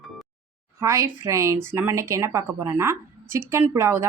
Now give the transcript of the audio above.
Hi friends, நம்ம இன்றைக்கி என்ன பார்க்க போகிறோன்னா சிக்கன் புலாவ் தான்.